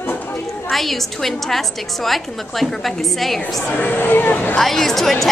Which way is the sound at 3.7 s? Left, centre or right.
Left.